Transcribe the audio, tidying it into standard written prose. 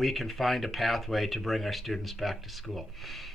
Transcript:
We can find a pathway to bring our students back to school.